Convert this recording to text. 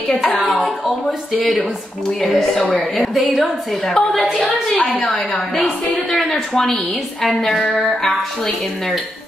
Gets out. And they like almost did. It was weird. It was so weird. They don't say that. Oh, that's the other thing. I know. They say that they're in their 20s and they're actually in their